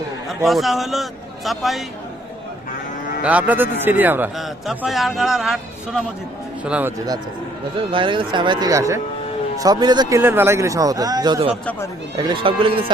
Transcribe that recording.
আর বাসা হলো চাপাই। আপনাদের তো চিনি আমরা। হ্যাঁ, চাপাই আড়গাড়ার হাট, সোনা মসজিদ। সোনা মসজিদ, আচ্ছা। দর্শক, বাইরে কিন্তু চাপাই থেকে আসে। সব মিলে তো কিনলেন মেলায় গেলে সম্ভবত, যত সব চাপাই। এগুলো সবগুলো কিন্তু।